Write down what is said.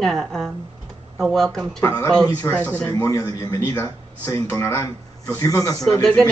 A welcome to Para dar both inicio a esta presidents. Ceremonia de bienvenida, se entonarán los himnos nacionales de